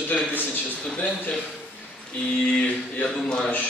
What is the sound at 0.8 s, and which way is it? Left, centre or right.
Speech, centre.